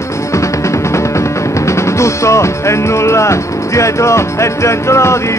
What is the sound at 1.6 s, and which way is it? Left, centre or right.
Music, left.